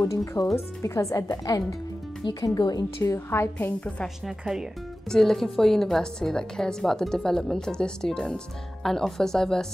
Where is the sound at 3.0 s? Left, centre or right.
Left.